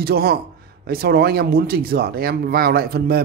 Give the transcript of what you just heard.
Cho họ. Đấy, sau đó anh em muốn chỉnh sửa thì em vào lại phần mềm.